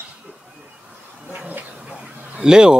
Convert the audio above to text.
Leo.